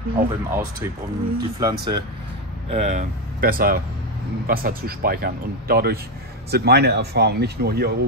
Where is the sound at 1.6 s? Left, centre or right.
Centre.